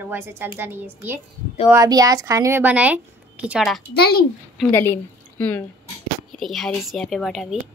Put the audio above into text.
वो ऐसा चलता नहीं है इसलिए। तो अभी आज खाने में बनाए खिचड़ा दलीम। दलीम। ये देखिए हरीश यहाँ पे बैठा अभी।